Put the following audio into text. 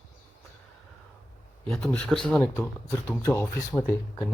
यातून निष्कर्ष असा निघतो, जर तुमच्या ऑफिसमध्ये कन्या.